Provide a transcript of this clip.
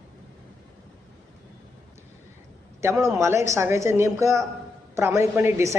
त्यामुळं मला एक सांगायचं, नेमकं प्रामाणिकपणे डिसाईड.